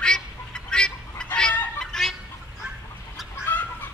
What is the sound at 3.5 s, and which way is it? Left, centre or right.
Chicken, left.